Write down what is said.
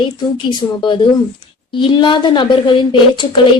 தூக்கி சுமப்பதும், இல்லாத நபர்களின் பேச்சுக்களை.